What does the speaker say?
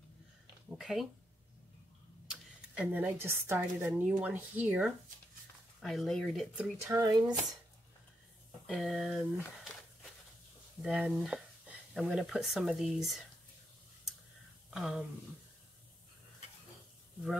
Okay. And then I just started a new one here. I layered it 3 times. And then I'm going to put some of these